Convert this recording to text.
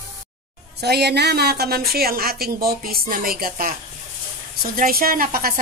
So, ayan na mga kamamshi, ang ating bopis na may gata. So, dry siya, napakasarap.